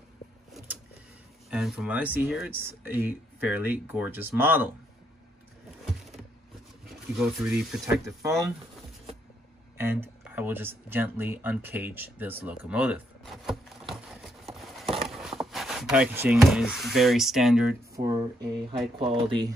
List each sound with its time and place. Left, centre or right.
1.5 s speech: centre
7.2 s speech: centre
9.8 s speech: centre
17.9 s speech: centre